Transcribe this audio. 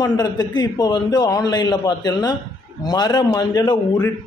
பண்ணுறதுக்கு இப்போ வந்து ஆன்லைனில் பார்த்தீங்கன்னா மர மஞ்சளை உருட்டி.